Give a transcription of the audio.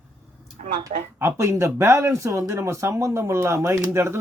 ஆமா சார். அப்போ இந்த பேலன்ஸ் வந்து நம்ம சம்பந்தம் இல்லாமல் இந்த இடத்துல.